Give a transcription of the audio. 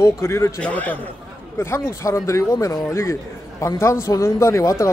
그 거리를 지나갔답니다. 그 한국 사람들이 오면은 여기 방탄소년단이 왔다.